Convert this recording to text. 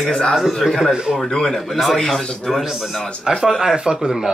His ad-libs are kind of overdoing it, but now he's just doing it. But now it's I fuck with him now.